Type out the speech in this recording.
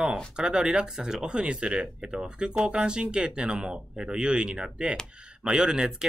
体をリラックスさせる、オフにする、副交感神経っていうのも、優位になって、まあ、夜寝つけ